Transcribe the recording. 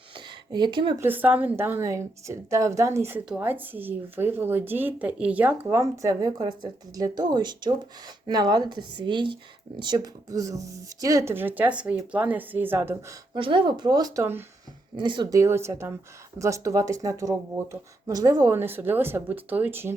Якими плюсами в даній ситуації ви володієте і як вам це використати для того, щоб втілити в життя свої плани, свій задум? Можливо, просто не судилося там влаштуватись на ту роботу, можливо, не судилося бути тою чи іншою.